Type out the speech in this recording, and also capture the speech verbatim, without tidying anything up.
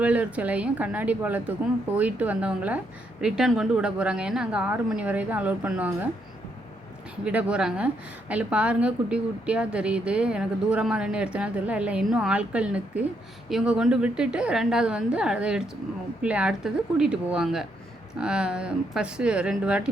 திருவள்ளுவர் சிலையும் கண்ணாடி பாலத்துக்கும் போயிட்டு வந்தவங்கள ரிட்டர்ன் கொண்டு விட போகிறாங்க. ஏன்னா அங்கே ஆறு மணி வரை தான் அலோவ் பண்ணுவாங்க, விட போகிறாங்க. அதில் பாருங்கள், குட்டி குட்டியாக தெரியுது. எனக்கு தூரமாக நின்று எடுத்தனால தெரியல. இல்லை, இன்னும் ஆட்கள் நிற்கு. இவங்க கொண்டு விட்டுட்டு ரெண்டாவது வந்து அதை எடுத்து பிள்ளை அடுத்தது கூட்டிகிட்டு போவாங்க. ஃபஸ்ட்டு ரெண்டு வாட்டி.